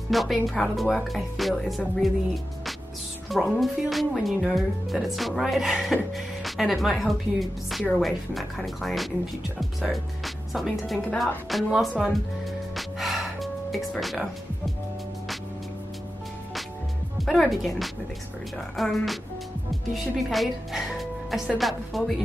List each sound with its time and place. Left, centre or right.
0.1 s speech: centre
12.7 s music: centre
17.2 s speech: centre